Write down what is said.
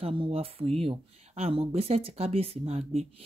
Ká mú wá fún yín o. Àmọ́ gbèsè tí kábíyèsí máa gbé.